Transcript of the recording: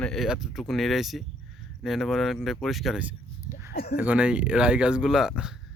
এই এতটুকু নিয়ে নিয়ে পরে অনেকটা পরিষ্কার হয়েছে। এখন এই রাই গাছগুলা।